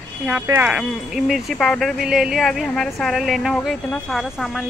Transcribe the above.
यहाँ पे मिर्ची पाउडर भी ले लिया। अभी हमारा सारा लेना होगा, इतना सारा सामान।